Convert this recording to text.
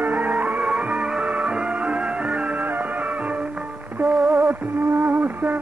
ते पूस.